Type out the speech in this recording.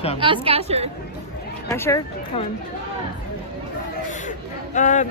Ask Asher. Asher, come on.